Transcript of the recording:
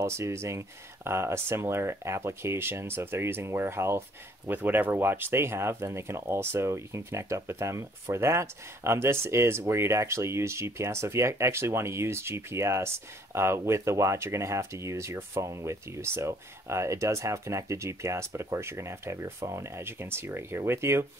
Also using a similar application. So if they're using Wear Health with whatever watch they have, then they can also, you can connect up with them for that. This is where you'd actually use GPS. So if you actually want to use GPS with the watch, you're going to have to use your phone with you. So it does have connected GPS, but of course you're going to have to have your phone, as you can see right here with you.